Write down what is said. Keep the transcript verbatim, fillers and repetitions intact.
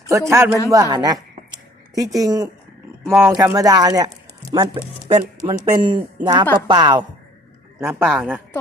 รสชาติมันหวานนะ ที่จริง มองธรรมดาเนี่ย มันเป็นมันเป็นน้ำเปล่าๆน้ำเปล่านะ